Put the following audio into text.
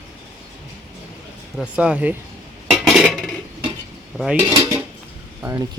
रस्सा आहे, राईस, आणखी.